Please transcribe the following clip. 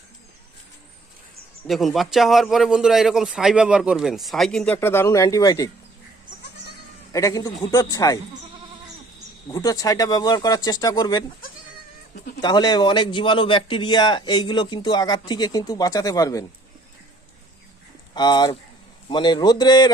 দেখুন, বাচ্চা হওয়ার পরে বন্ধুরা এরকম ছাই ব্যবহার করবেন। ছাই কিন্তু একটা দারুণ অ্যান্টিবায়োটিক। এটা কিন্তু ঘুটোর ছাই। ঘুটোর ছাইটা ব্যবহার করার চেষ্টা করবেন, তাহলে অনেক জীবাণু ব্যাকটেরিয়া এইগুলো কিন্তু আঘাত থেকে কিন্তু বাঁচাতে পারবেন। আর মানে রোদ্রে।